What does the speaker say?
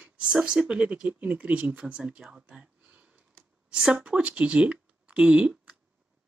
सबसे पहले देखिए इंक्रीजिंग फंक्शन क्या होता है। सपोज कीजिए कि